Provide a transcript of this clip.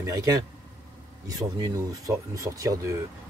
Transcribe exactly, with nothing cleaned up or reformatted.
Américains. Ils sont venus nous, nous sortir de,